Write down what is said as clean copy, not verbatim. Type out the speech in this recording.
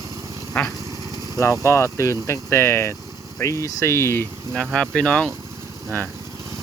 อ่ะ เราก็ตื่นตั้งแต่ตี 4นะครับพี่น้อง